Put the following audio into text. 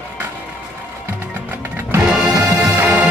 (no speech)